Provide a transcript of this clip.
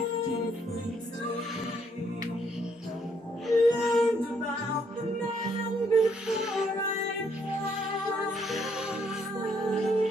Learned about the man before I.